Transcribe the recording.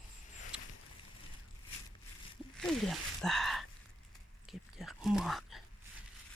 เหลี่ยมตา เก็บจากหมวก